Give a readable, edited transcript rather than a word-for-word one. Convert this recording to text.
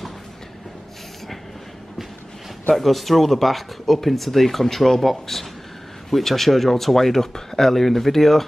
That goes through the back up into the control box, which I showed you how to wire up earlier in the video.